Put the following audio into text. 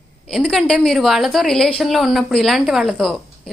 ఎందుకంటే మీరు వాళ్ళతో రిలేషన్లో ఉన్నప్పుడు ఇలాంటి వాళ్ళతో.